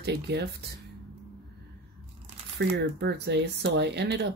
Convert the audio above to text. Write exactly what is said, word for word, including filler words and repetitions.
Gift for your birthday. So I ended up